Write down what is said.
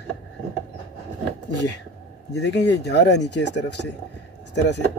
ये देखें, ये जा रहा है नीचे इस तरफ से, इस तरह से।